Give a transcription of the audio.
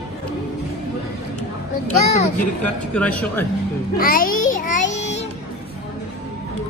Kita pergi dekat chicken rice shop kan. Air, air.